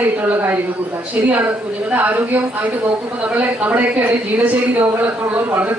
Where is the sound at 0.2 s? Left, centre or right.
Right.